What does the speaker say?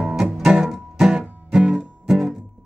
(no speech)